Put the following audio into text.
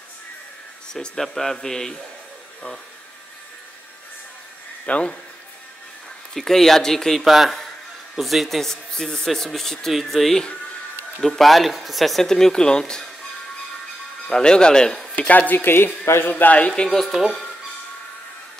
Não sei se dá pra ver aí, ó. Então, fica aí a dica aí para os itens que precisam ser substituídos aí do Palio, de 60 mil quilômetros. Valeu, galera. Fica a dica aí para ajudar aí quem gostou.